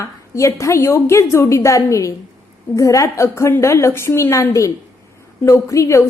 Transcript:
यथायोग्य जोडीदार मिळेल. घरात अखंड लक्ष्मी नांदेल. नोकरी.